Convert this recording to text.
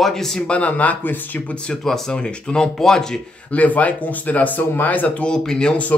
Pode se embananar com esse tipo de situação, gente. Tu não pode levar em consideração mais a tua opinião sobre